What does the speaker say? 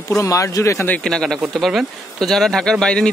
পুরো মাস জুড়ে এখান থেকে কেনাকাটা করতে পারবেন। তো যারা ঢাকার বাইরে